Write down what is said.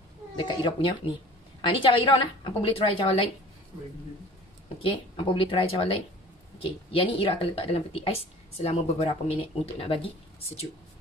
Dekat Ira punya ni. Ha, ni cara Ira lah. Hampa boleh try cara lain. Okey, hampa boleh try cara lain. Okey, yang ni Ira akan letak dalam peti ais selama beberapa minit untuk nak bagi sejuk.